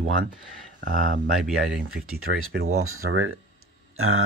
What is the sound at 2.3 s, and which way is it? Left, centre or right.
Speech, right.